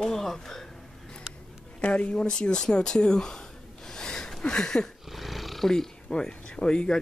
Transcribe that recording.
Up. Addie, you want to see the snow too? What do you, what? Oh, you got.